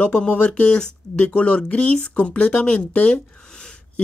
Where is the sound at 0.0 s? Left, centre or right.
Left.